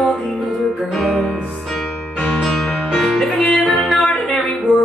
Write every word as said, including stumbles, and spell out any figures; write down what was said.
All the other girls living in an ordinary world.